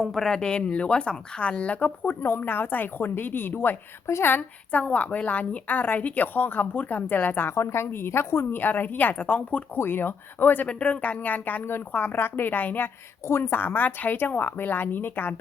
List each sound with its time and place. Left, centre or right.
0.0 s speech: centre; by 2.1 s left
2.2 s a woman's voice: left
4.0 s speech: left
4.3 s a woman's voice: left
7.5 s speech: left
8.5 s a woman's voice: left
9.7 s speech: left
10.7 s a woman's voice: left
13.2 s speech: left
13.5 s a woman's voice: left